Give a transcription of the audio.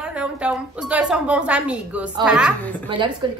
Não, então os dois são bons amigos, tá? Ótimo. Melhor escolha.